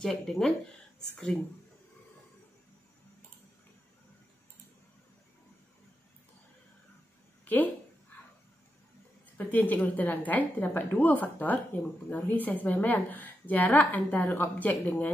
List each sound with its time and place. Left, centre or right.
0.0 s speech: centre
7.4 s speech: left
9.4 s a woman's voice: left